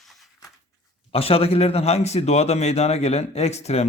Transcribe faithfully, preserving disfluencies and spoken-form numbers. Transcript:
Aşağıdakilerden hangisi doğada meydana gelen ekstrem